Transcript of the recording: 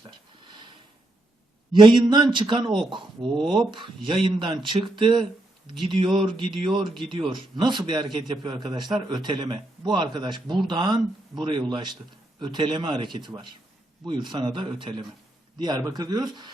Yayından çıkan ok. Hop, yayından çıktı. Gidiyor, gidiyor, gidiyor. Nasıl bir hareket yapıyor arkadaşlar? Öteleme. Bu arkadaş buradan buraya ulaştı. Öteleme hareketi var. Buyur sana da öteleme. Diyarbakır diyoruz.